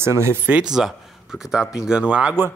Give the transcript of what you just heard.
Sendo refeitos, ó, porque tava pingando água.